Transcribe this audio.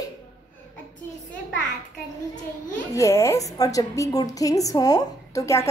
अच्छे से बात करनी चाहिए। यस, और जब भी गुड थिंग्स हो तो क्या।